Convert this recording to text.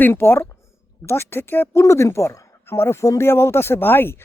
দিন পর, 10 থেকে 15 দিন পর আমার ফোন দিয়ে বলতেছে, ভাই।